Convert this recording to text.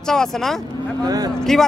বাচ্চাও আছে না? কি?